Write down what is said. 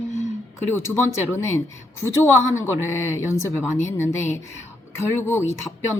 그리고 두 번째로는 구조화하는 거를 연습을 많이 했는데 결국 이 답변.